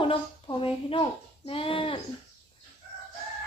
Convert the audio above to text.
เนาะพ่อแม่พี่น้องนั่น